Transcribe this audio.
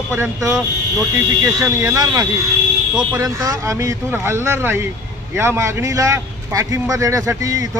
जोपर्यंत नोटिफिकेशन येणार नाही तोपर्यंत आम्ही इथून हलणार नाही. या मागणीला पाठिंबा देण्यासाठी इथं.